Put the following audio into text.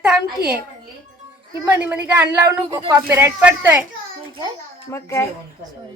थांब की, ही मध्ये मध्ये गाणं लावू नको, कॉपीराईट पडतोय. मग काय?